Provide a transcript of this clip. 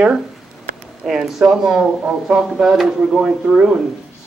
Here, and some I'll talk about as we're going through, and